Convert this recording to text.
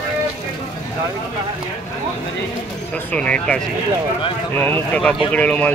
681. અમુક ટકા બગડેલો માલ.